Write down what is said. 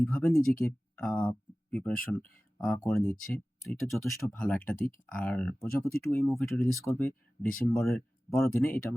এইভাবে নিজেকে প্রিপারেশন করে নিচ্ছে। তো এটা যথেষ্ট ভালো একটা দিক। আর প্রজাপতি 2 এই মুভিটা রিলিজ করবে ডিসেম্বরের বড়দিনে, এটা।